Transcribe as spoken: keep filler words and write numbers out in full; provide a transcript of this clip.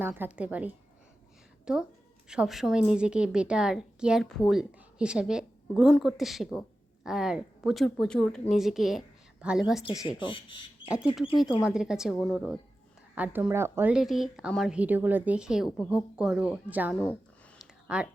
না থাকতে পারি। তো সবসময় নিজেকে বেটার, কেয়ারফুল হিসাবে গ্রহণ করতে শেখো আর প্রচুর প্রচুর নিজেকে ভালোবাসতে শেখো। এতটুকুই তোমাদের কাছে অনুরোধ। আর তোমরা অলরেডি আমার ভিডিওগুলো দেখে উপভোগ করো, জানো। আর।